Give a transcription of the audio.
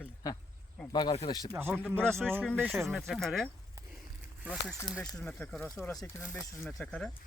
Bak arkadaşlar. Şimdi burası 3500 metrekare. Burası 3500 metrekare, orası 2500 metrekare.